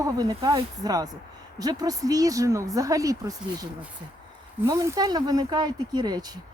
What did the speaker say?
Виникають зразу. Вже просліджено, взагалі просліджено це. Моментально виникають такі речі.